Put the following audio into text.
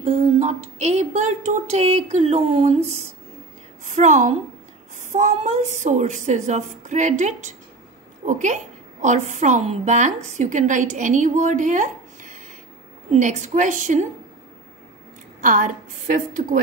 Not able to take loans from formal sources of credit, okay, or from banks. You can write any word here. Next question, our fifth question.